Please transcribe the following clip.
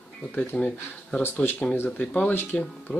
Вот этими росточками из этой палочки.